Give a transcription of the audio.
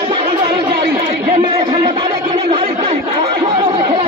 जारी। ये मैच हम बता दें कि निर्धारित 8 ओवरों से खेला।